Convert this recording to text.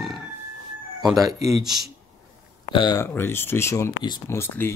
Underage registration is mostly.